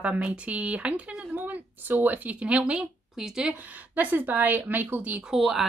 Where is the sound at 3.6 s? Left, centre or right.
Right.